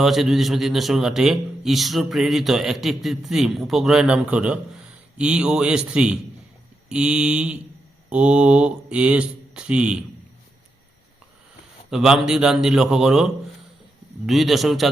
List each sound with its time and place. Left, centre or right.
0.0 s a man's voice: centre
11.9 s a man's voice: centre